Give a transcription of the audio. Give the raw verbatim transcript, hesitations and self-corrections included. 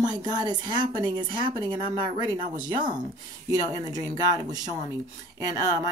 My God, it's happening, it's happening, and I'm not ready. And I was young, you know, in the dream. God was showing me. And um, I